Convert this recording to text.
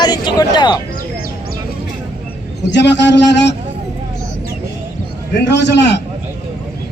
సాధించుకుంటాం. ఉద్యమకారులారా, 2 రోజుల.